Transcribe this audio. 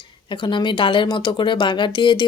এখন আমি ডালের মতো করে বাগার দিয়ে দিব।